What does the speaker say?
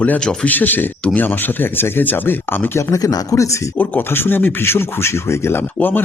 আজ অফিস শেষে তুমি আমার সাথে এক জায়গায় যাবে, আমি কি আপনাকে না করেছি? ওর কথা শুনে আমি ভীষণ খুশি হয়ে গেলাম। ও আমার